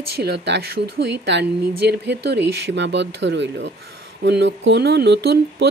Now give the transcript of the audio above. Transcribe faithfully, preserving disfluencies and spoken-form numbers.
ছিল তা শুধুই তার নিজের ভেতরেই সীমাবদ্ধ রইল। অন্য কোনো নতুন।